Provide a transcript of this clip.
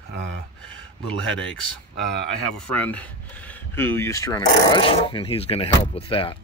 little headaches. I have a friend who used to run a garage, and he's going to help with that.